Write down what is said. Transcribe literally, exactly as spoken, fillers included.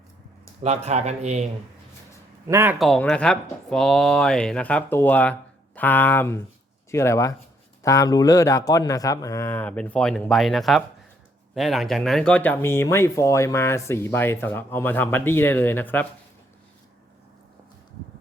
ราคากันเอง หน้ากล่องนะครับ ฟอยล์นะครับ ตัว Time ชื่ออะไรวะ Time Ruler Dragon นะครับ อ่า เป็นฟอยล์หนึ่งใบนะครับ และหลังจากนั้นก็จะมีไม่ฟอยล์มา สี่ ใบสำหรับเอามาทำ buddy ได้เลยนะครับ